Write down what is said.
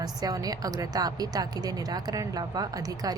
સમસ્યાઓને અગ્રતા આપી તાકીદે નિરાકરણ લાવવા અધિકારી.